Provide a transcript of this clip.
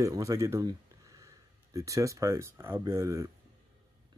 Once I get them the chest pipes, I'll be able to.